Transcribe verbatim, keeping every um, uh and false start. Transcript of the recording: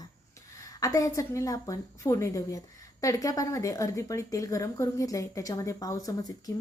आता या चटणीला आपण फोडणी देऊयात. तडक्या पॅनमध्ये अर्धी पळी तेल गरम करून घेतलंय, त्याच्यामध्ये पाव चमच इतकी.